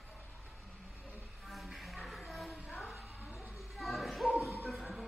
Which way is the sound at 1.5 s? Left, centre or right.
Centre.